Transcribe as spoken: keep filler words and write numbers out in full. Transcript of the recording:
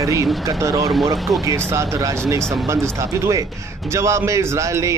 Bahrain, Qatar और Morocco के साथ राजनयिक संबंध स्थापित हुए। जवाब में इजरायल ने।